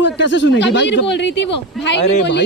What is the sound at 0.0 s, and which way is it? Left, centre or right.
Speech, left.